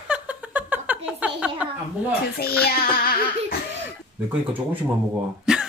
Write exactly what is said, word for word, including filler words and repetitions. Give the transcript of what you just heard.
드세요. 안 먹어. 드세요. 내 거니까 조금씩만 먹어.